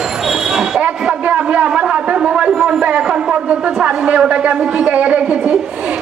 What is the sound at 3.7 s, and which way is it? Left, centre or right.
A woman's voice, centre.